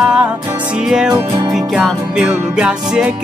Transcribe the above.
Se eu ficar no meu lugar secreto.